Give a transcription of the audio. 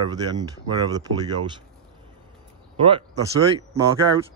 Wherever the pulley goes. All right, that's me. Mark out.